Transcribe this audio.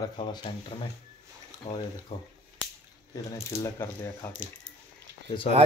रखा हुआ सेंटर में। और ये देखो कितने चिल्लक कर दिया खा के। ये सारी।